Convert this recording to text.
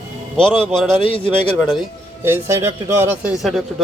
বড় battery, easy বাইকের battery. এই সাইডে একটি ডয়ার আছে, এই সাইডে একটি।